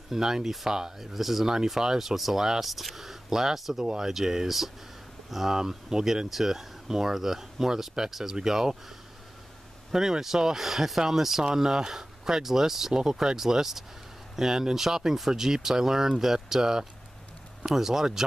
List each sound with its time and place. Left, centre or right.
0.1 s speech: centre
1.1 s speech: centre
3.5 s speech: centre
3.8 s speech: right
5.6 s speech: centre
9.8 s speech: centre